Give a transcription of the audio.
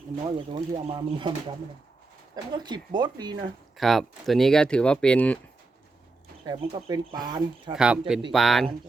มันน้อยกว่าตัวที่เอามามึงมามันจำไม่ได้แต่มันก็ขีบโบสดีนะ ครับ ตัวนี้ก็ถือว่าเป็น แต่มันก็เป็นปาน ครับเป็นปาน